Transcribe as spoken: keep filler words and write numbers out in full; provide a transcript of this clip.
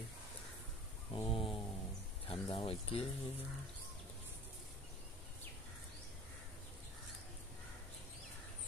Oh, come down again.